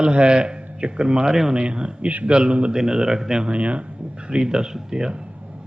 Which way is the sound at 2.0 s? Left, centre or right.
Right.